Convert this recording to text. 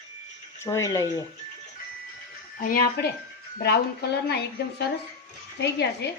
જોઈ લઈએ. અહીંયા આપણે બ્રાઉન કલરના એકદમ સરસ થઈ ગયા છે.